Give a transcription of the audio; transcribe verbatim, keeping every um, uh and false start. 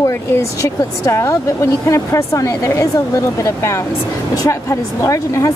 Is chiclet style, but when you kind of press on it, there is a little bit of bounce. The trackpad is large and it has